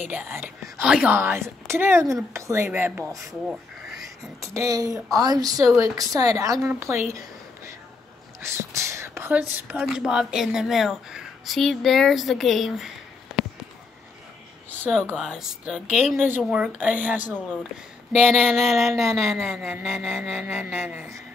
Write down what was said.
Dad. Hi guys, today I'm gonna play Red Ball 4, and today I'm so excited. I'm gonna play put SpongeBob in the middle. See, there's the game. So guys, the game doesn't work. It has to load. Na na na na na na na na na na na na.